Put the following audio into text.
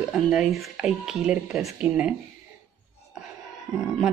அந்த ஐ கீழே இருக்க ஸ்கின்னு.